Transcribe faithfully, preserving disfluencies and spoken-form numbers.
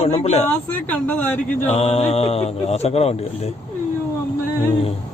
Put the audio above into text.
പെണ്ണുമ്പിള്ളയാ. Glass കണ്ടതായിരിക്കും. ആ, ഗ്ലാസ്സൊക്കെ വണ്ടി അല്ലേ? അയ്യോ അമ്മേ. ഉം.